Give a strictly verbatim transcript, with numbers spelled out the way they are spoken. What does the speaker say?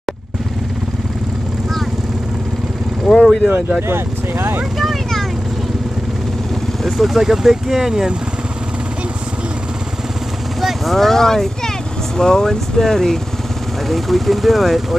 Hi. What are we doing, Declan? Say hi. We're going down a canyon. This looks like a big canyon. And steep. But slow All right. and steady. Slow and steady. I think we can do it. What